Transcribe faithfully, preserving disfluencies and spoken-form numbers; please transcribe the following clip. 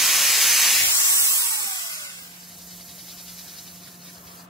(no speech)